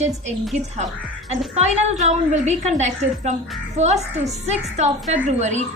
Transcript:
In GitHub. And the final round will be conducted from 1st to 6th of February.